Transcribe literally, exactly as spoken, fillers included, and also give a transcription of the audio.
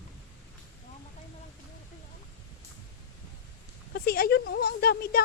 Mamamatay na lang siguro sila. Kasi ayun oh, ang dami-dami.